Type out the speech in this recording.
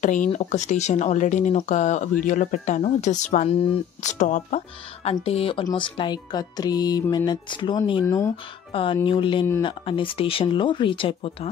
Train ఒక station already నేను ఒక వీడియోలో పెట్టాను, just one stop అంటే ఆల్మోస్ట్ లైక్ 3 మినిట్స్లో నేను న్యూలిన్ అనే స్టేషన్లో రీచ్ అయిపోతా.